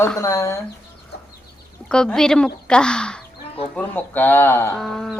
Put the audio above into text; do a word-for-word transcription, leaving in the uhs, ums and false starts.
అవుతున్నా? కొబ్బరి ముక్క. కొబ్బరి ముక్క. ఆ.